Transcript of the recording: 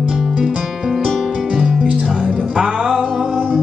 Ich treibe auf.